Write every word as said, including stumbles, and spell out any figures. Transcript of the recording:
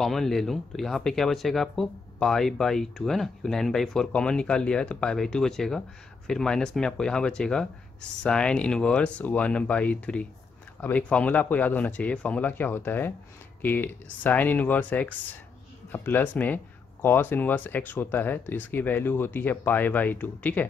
Common ले लूँ तो यहाँ पे क्या बचेगा आपको pi by two है ना, क्योंकि nine by four common निकाल लिया है तो pi by two बचेगा। फिर माइनस में आपको यहाँ बचेगा sine inverse one by three. अब एक फार्मूला आपको याद होना चाहिए, फार्मूला क्या होता है कि sine inverse x plus में cos inverse x होता है तो इसकी वैल्यू होती है pi by two, ठीक है।